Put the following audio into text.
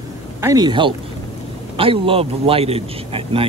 I need help. I love lightage at night.